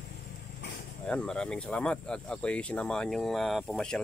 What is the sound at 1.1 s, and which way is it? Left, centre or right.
Speech, centre.